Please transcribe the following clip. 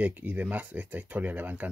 Y demás, esta historia le va a encantar.